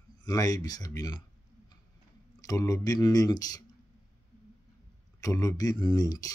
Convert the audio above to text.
Nayebisa bino, tolobi mingi, tolobi mingi.